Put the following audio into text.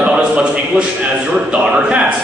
About as much English as your dog or cat.